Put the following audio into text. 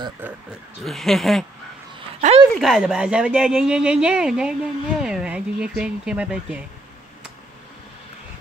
I was glad about that. No. I just ready to my birthday.